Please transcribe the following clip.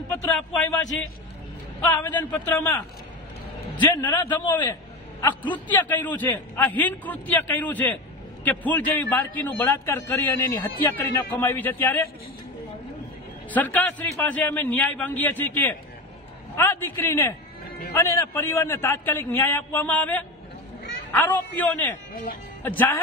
પત્ર આપવા આવ્યા છે. આ આવેદનપત્રમાં જે નરાધમોએ આ કૃત્ય કર્યું છે, આ હીન કૃત્ય કર્યું છે કે ફૂલ જેવી બાળકીનું બળાત્કાર કરી અને એની હત્યા કરી નાખવામાં આવી છે, ત્યારે સરકારશ્રી પાસે અમે ન્યાય માંગીએ છીએ કે આ દીકરીને અને એના પરિવારને તાત્કાલિક ન્યાય આપવામાં આવે, આરોપીઓને જાહેર.